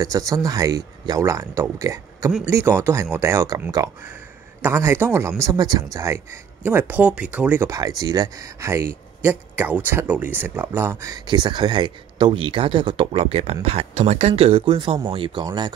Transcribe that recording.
就真係有難度嘅。咁呢個都係我第一個感覺。但係當我諗深一層就係，因為 Paul Picot 呢個牌子呢係1976年成立啦，其實佢係到而家都係一個獨立嘅品牌，同埋根據佢官方網頁講呢。